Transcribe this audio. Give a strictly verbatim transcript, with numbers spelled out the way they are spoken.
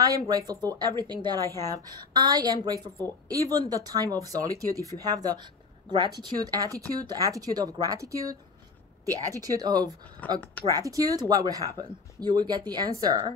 I am grateful for everything that I have. I am grateful for even the time of solitude. If you have the gratitude attitude, the attitude of gratitude, the attitude of uh, gratitude, what will happen? You will get the answer.